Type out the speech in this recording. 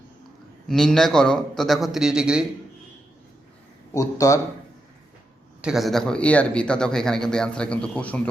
নির্ণয় করো। তো দেখো 30 ডিগ্রি উত্তর, ঠিক আছে। দেখো এ আর বি, তা দেখো এখানে কিন্তু অ্যান্সার কিন্তু খুব সুন্দর।